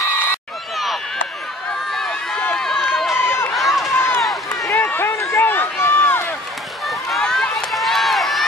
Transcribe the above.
Yeah, Connor, go!